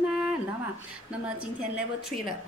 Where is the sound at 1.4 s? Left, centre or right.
Centre.